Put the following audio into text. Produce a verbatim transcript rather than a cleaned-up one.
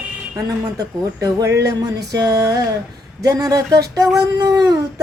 ಹನುಮಂತ ಕೋಟೆ ಒಳ್ಳೆ ಮನುಷ್ಯ, ಜನರ ಕಷ್ಟವನ್ನು.